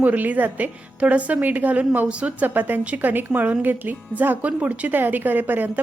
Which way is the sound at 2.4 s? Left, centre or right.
Right.